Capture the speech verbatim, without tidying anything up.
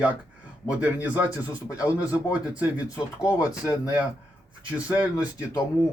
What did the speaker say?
Як модернізація заступить. Але не забувайте, це відсотково, це не в чисельності, тому.